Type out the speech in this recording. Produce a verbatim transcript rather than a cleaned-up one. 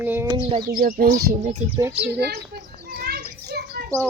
અને એની બાજુ જો ભેંસી બધી બેઠી છે.